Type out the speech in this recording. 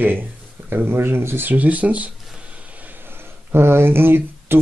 Okay, I'm measuring this resistance. I need to